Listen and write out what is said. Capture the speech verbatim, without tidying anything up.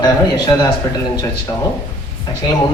Yashoda hospital నుంచి వచ్చినాము. యాక్చువల్గా ముందు.